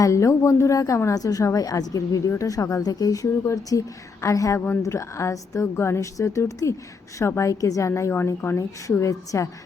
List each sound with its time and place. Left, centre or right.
0.0 s a woman's voice: left
8.9 s a woman's voice: left